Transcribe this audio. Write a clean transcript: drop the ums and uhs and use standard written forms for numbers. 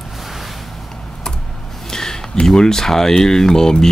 2월 4일 뭐.